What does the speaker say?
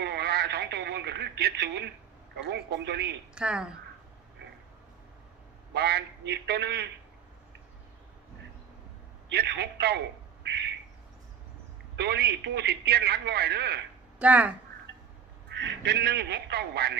ละสองตัวบนก็คือ 70 กับวงกลมตัวนี้ ค่ะ บานอีกตัวหนึ่ง 769 ตัวนี้ปู่สิเปลี่ยนหลักร้อยเด้อ จ้า เป็น 169 บาดน